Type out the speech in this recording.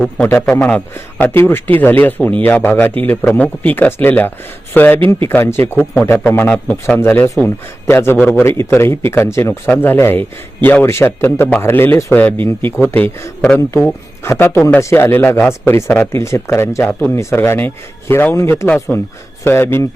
खूप मोठ्या प्रमाणात अतिवृष्टी झाली असून या भागातील प्रमुख पीक असलेल्या सोयाबीन पिकांचे खूप मोठ्या प्रमाणात नुकसान झाले असून त्याचबरोबर इतरही पिकांचे नुकसान झाले आहे. यावर्षी अत्यंत बहरलेले सोयाबीन पीक होते, परंतु हातातोंडाशी आलेला घास परिसरातील शेतकऱ्यांच्या हातून निसर्गाने हिरावून घेतला असून सोयाबीन.